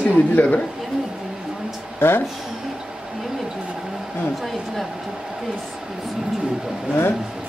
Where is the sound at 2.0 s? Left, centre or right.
Left.